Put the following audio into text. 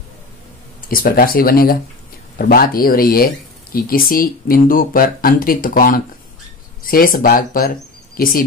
इस प्रकार से बनेगा। और बात ये हो रही है कि किसी बिंदु पर अंतरित कोण शेष भाग पर किसी